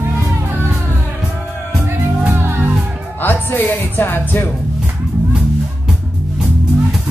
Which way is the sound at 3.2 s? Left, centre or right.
Left.